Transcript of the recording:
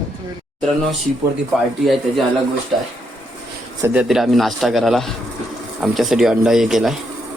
मित्रांनो, शिपवरती पार्टी आहे, त्याची अलग गोष्ट आहे. सध्या तरी आम्ही नाश्ता करायला आमच्यासाठी अंडा हे केलाय.